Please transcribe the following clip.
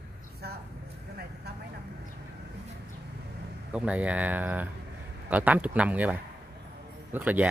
Sao? Cái này tám mấy năm? Gốc này cỡ 80 năm nha bạn, rất là già.